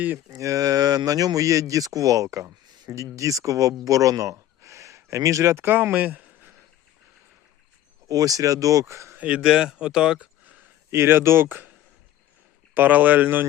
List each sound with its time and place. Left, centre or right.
0.3 s speech: right
8.0 s speech: right
9.1 s speech: centre
10.9 s speech: right
12.7 s speech: right